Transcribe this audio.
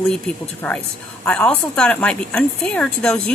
Lead people to Christ. I also thought it might be unfair to those